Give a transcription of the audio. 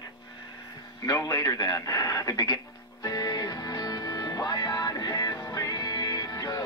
No later than the beginning. Why on his feet go?